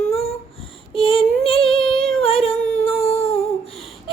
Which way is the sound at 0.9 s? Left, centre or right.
Left.